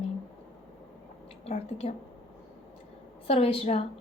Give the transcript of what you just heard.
പ്രാർത്ഥിക്കാം. സർവേശ്വര,